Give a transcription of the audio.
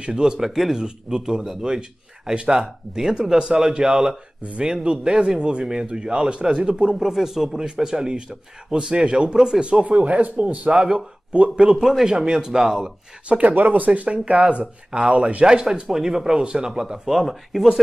22 para aqueles do turno da noite, a estar dentro da sala de aula, vendo o desenvolvimento de aulas trazido por um professor, por um especialista. Ou seja, o professor foi o responsável pelo planejamento da aula. Só que agora você está em casa, a aula já está disponível para você na plataforma e você